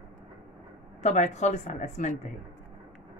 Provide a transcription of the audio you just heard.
طبعت خالص على الاسمنت اهي.